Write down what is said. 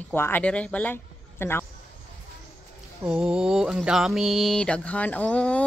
Kuha dire balay. Tanaw. Oh, ang dami, daghan oh.